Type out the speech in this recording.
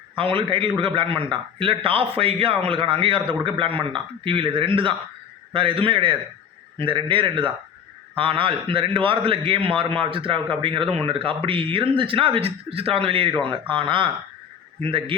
அவங்களுக்கு டைட்டில் கொடுக்க பிளான் பண்ணிட்டான். இல்லை டாப் 5க்கு அவங்களுக்கான அங்கீகாரத்தை கொடுக்க பிளான் பண்ணிட்டான் டிவியில். இது ரெண்டு தான், வேறு எதுவுமே கிடையாது. இந்த ரெண்டே ரெண்டு தான். ஆனால் இந்த 2 வாரத்தில் கேம் மாறுமா விசித்ராவுக்கு அப்படிங்கிறதும் ஒன்று இருக்குது. அப்படி இருந்துச்சுன்னா விசித்ரா வந்து வெளியேறிடுவாங்க. ஆனால் இந்த கேம்.